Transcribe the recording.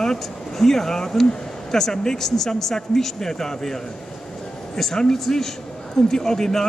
Hier haben, das am nächsten Samstag nicht mehr da wäre. Es handelt sich um die Original.